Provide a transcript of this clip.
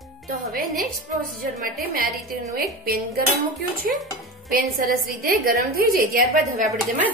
તો હવે next procedure માટે મેં આ રીતેનું એક પેન ગરમ મૂક્યું છે. પેન સરસ રીતે ગરમ થઈ જાય ત્યારબાદ હવે આપણે તેમાં